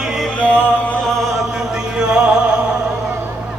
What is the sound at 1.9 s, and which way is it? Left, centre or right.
Music, centre.